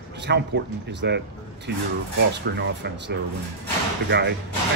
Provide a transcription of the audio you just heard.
Just how important is that to your ball screen offense there when the guy